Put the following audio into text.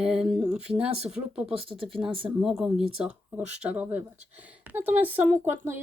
finansów lub po prostu te finanse mogą nieco rozczarowywać. Natomiast sam układ no,